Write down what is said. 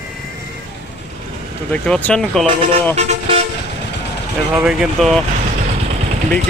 তো দেখতে পাচ্ছেন কলাগুলো এভাবে কিন্তু বিক্রি।